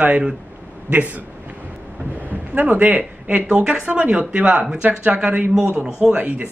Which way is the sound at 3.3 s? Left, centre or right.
Centre.